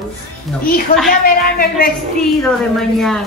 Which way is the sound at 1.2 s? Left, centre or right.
Left.